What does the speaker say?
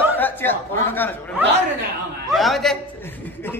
違う、俺の彼女、俺の彼女。やめて。